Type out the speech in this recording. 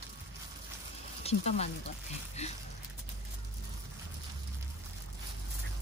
김밥 만든 것 같아.